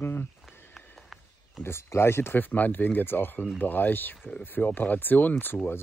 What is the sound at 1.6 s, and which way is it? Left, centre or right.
Speech, left.